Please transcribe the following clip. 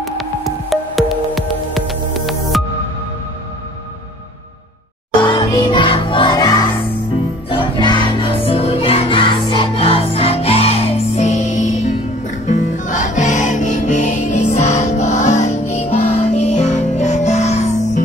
Μπορεί να φοράς το κράνος σου για να σε προστατεύσει. Ποτέ μην πίνεις αλκοόλ, τιμόνι αν κρατάς.